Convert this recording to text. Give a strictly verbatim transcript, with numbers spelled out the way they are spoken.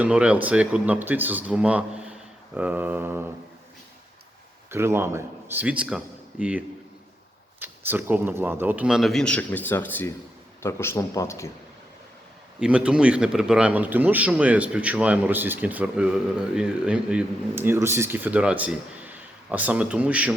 Орел — це як одна птиця з двома е- крилами: світська і церковна влада. От у мене в інших місцях ці також лампадки. І ми тому їх не прибираємо не тому, що ми співчуваємо Російській, інфер... е, е, е, Російській Федерації, а саме тому, що